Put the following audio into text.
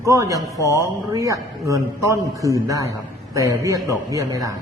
ก็ยังฟ้องเรียกเงินต้นคืนได้ครับ แต่เรียกดอกเบี้ยไม่ได้